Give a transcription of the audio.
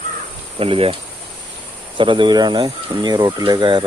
കണ്ടില്ലേ, ഇത്ര ദൂരമാണ് ഇനി റോട്ടിലേക്ക്.